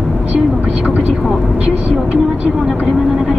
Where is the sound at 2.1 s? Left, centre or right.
Centre.